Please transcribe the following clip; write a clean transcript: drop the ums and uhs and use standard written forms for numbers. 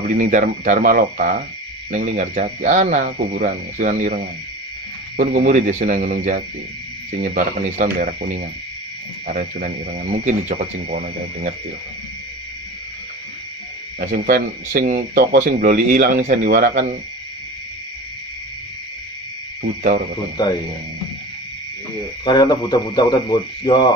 Beli ning Dharma Loka ning Linggarjati ana kuburan Sunan Irengan. Pun ku murid ya Sunan Gunung Jati sing nyebarkan Islam daerah Kuningan. Area Sunan Irengan mungkin dicokot sing kono saya ngerti lah. Nah, sing toko sing bloli ilang ning sandiwara kan buta ora. Buta, iya. Iya. Karena buta-buta udah ya.